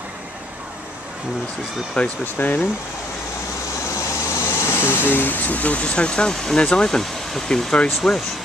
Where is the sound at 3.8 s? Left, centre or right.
Left.